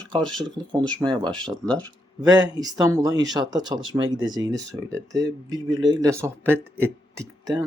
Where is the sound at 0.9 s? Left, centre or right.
Centre.